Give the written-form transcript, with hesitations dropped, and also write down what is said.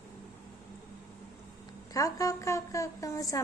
খাও খাও খাও খাও, তোমার।